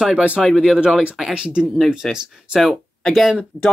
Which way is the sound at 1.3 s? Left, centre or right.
Centre.